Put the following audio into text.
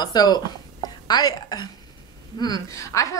So I have